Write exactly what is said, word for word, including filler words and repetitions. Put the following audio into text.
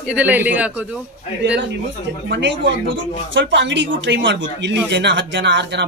ಇದೆಲ್ಲ ಎಲ್ಲಿಗೆ ಹಾಕೋದು? ಇದೆಲ್ಲ ನೀವು ಮನೆಗೂ ಆಗ್ಬೋದು, ಸ್ವಲ್ಪ ಅಂಗಡಿಗೂ ಟ್ರೈ ಮಾಡ್ಬೋದು. ಇಲ್ಲಿ ಜನ ಹತ್ತು ಜನ ಆರು ಜನ.